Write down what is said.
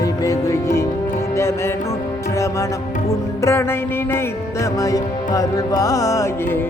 வெகு இங்கிதமெனுற்ற மனம் குன்றனை நினைத்தமயம் அருள்வாயே.